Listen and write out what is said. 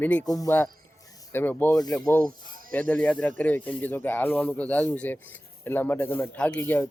Mini કુંભમાં તમે બહુ એટલે બહુ પેદલ યાત્રા કરી હોય, કેમ કે જો કે હાલવાનું તો જાજુ છે, એટલા માટે તમે થાકી ગયા હોય.